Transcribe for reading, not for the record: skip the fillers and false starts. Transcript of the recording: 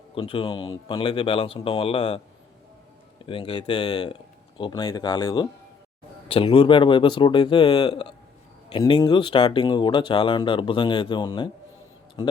కొంచెం పనులు అయితే బ్యాలెన్స్ ఉండటం వల్ల ఇది ఇంకైతే ఓపెన్ అయితే కాలేదు. చిలకలూరిపేట బైపాస్ రోడ్ అయితే ఎండింగ్ స్టార్టింగ్ కూడా చాలా అంటే అద్భుతంగా అయితే ఉన్నాయి. అంటే.